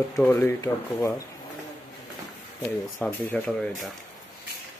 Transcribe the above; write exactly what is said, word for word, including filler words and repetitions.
Trolley top cover, এই ছাব্বিশ আঠারো এটা।